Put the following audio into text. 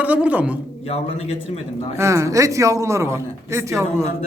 Da burada mı? Yavrularını getirmedim daha. He, et yavruları var. Aynen. İsteyen Et yavruları. onları da.